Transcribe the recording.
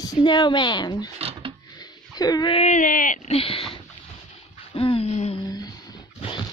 Snowman. Who ruined it?